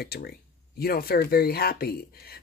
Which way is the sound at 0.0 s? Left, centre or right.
Left.